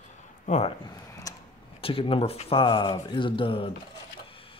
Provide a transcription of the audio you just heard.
All right. Ticket number 5 is a dud.